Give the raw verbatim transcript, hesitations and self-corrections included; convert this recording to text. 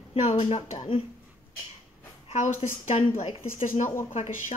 No, we're not done. How is this done, Blake? This does not look like a shark.